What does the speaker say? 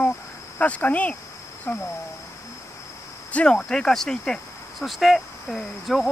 確かにその知能が低下していて、そして、情報。